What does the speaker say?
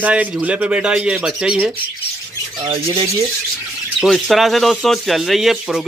एक झूले पे बैठा है, ये बच्चा ही है। ये देखिए, तो इस तरह से दोस्तों चल रही है।